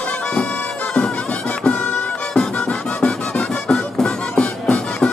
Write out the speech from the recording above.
(no speech)